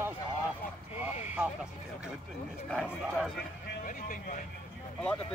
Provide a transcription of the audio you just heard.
Half doesn't feel good. I like to